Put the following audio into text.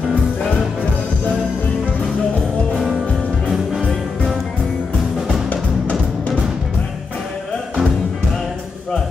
Sometimes I think she's almost real sweet. Black cat up, nine right.